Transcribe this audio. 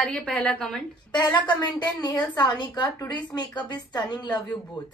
ये पहला कमेंट। पहला कमेंट है नेहल साहनी का, today's makeup is stunning, love you both.